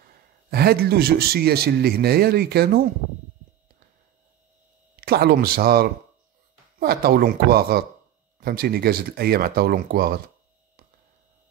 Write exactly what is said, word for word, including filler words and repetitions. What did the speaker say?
هاد اللجوء السياسي اللي هنايا اللي كانوا طلع لهم شهر وعطاو لهم كواغط، فهمتيني، كازت الأيام عطاو لهم كواغط.